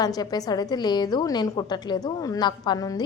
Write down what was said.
అని చెప్పేసి అడిగితే, లేదు నేను కుట్టట్లేదు, నాకు పని ఉంది.